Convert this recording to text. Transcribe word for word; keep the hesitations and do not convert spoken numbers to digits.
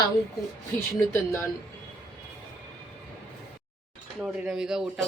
ಅಂಕು ವಿಷ್ಣು ತಂದಾನು. ನೋಡ್ರಿ, ನಾವೀಗ ಊಟ.